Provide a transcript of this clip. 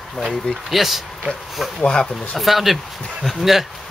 Maybe. Yes. But what happened this week? I found him. Yeah.